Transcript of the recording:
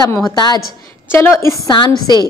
का मोहताज, चलो इस शान से।